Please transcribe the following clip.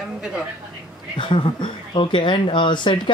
I'm with her. Okay, and set का।